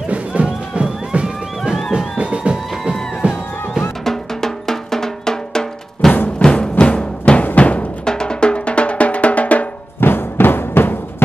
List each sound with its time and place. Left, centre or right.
0.1 s music: right
1.6 s music: centre
2.1 s music: right
2.8 s music: centre
4.0 s drum: centre
6.4 s music: centre
8.0 s music: centre
9.9 s music: left